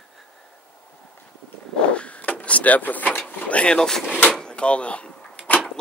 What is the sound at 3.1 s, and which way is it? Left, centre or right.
Drawer open or close, left.